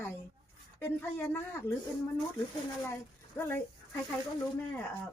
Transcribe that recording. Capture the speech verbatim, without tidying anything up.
เป็นพญานาคหรือเป็นมนุษย์หรือเป็นอะไร ก็เลยใครๆก็รู้แม่เอ่อ